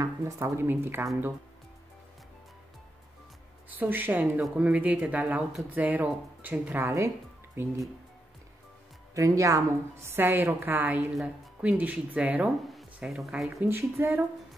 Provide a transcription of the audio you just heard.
La stavo dimenticando. Sto uscendo, come vedete, dalla 8-0 centrale, quindi prendiamo 6 rocaille 15-0, 6 rocaille 15-0.